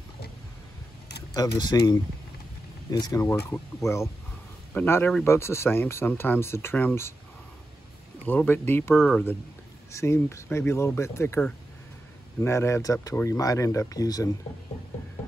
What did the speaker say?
Of the seam is going to work well. But not every boat's the same. Sometimes the trim's a little bit deeper or the seam's maybe a little bit thicker, and that adds up to where you might end up using